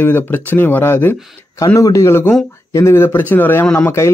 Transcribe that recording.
வித பிரச்சனையும் வராது. கண்ணுக்குட்டிகளுக்கும் எந்த வித பிரச்சனையும் வராமல் நம்ம கையில்.